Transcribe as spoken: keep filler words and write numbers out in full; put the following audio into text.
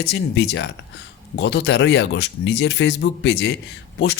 বিচার। গত তেরোই আগস্ট নিজের ফেসবুক পেজে পোস্ট।